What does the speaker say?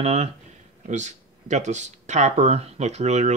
It was got this copper, looked really, really